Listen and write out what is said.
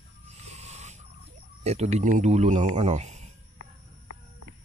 Ito din yung dulo ng ano.